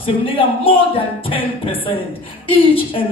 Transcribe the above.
Simnika more than 10% each and.